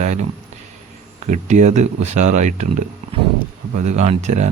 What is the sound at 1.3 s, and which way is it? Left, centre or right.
Speech, right.